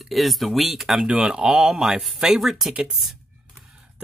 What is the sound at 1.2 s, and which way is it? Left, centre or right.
Music, centre.